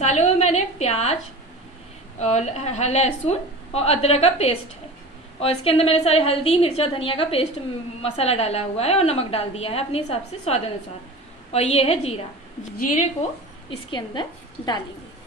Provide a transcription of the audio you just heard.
मसालों में मैंने प्याज और लहसुन और अदरक का पेस्ट है और इसके अंदर मैंने सारे हल्दी, मिर्चा, धनिया का पेस्ट मसाला डाला हुआ है और नमक डाल दिया है अपने हिसाब से स्वाद अनुसार। और ये है जीरा, जीरे को इसके अंदर डालेंगे।